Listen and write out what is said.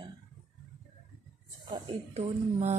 Saka ito naman.